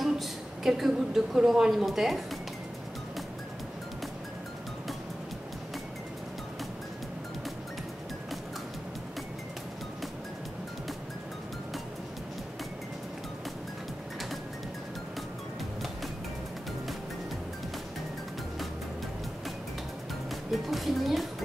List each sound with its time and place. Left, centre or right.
0.0 s speech: centre
20.5 s music: centre